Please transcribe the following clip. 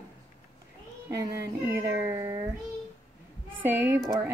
And then either save or